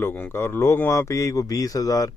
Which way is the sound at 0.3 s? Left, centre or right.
Left.